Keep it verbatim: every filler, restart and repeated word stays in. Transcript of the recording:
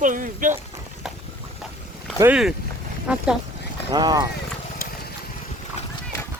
सही. आता. हा.